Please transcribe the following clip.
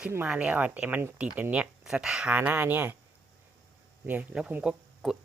ขึ้นมาแล้วอ่ะแต่มันติดอันเนี้ยสถานะเนี้ย เนี่ยแล้วผมก็กด